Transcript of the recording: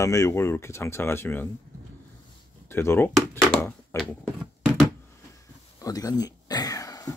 다음에 요걸 이렇게 장착하시면 되도록 제가, 아이고 어디 갔니?